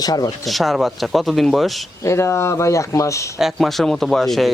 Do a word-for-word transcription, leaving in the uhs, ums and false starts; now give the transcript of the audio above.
ষাঁড় বাচ্চা। ষাঁড় বাচ্চা। কতদিন বয়স? এটা ভাই এক মাস। এক মাসের মতো বয়স হয়ে।